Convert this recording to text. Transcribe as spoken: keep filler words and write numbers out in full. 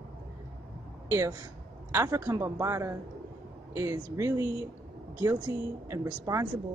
If Afrika Bambaataa is really guilty and responsible.